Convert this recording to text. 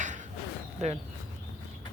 เดิน